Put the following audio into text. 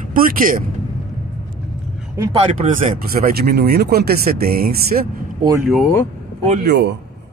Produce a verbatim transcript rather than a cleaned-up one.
Por quê? Um pare, por exemplo, você vai diminuindo com antecedência, olhou, olhou.